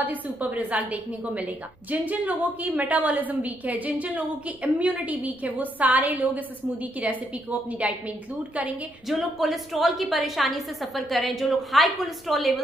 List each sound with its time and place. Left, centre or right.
0.0 s a woman's voice: right
9.4 s a woman's voice: centre